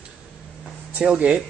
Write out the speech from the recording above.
Tailgate.